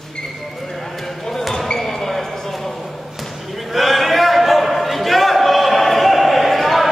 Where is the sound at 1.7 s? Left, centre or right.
Centre.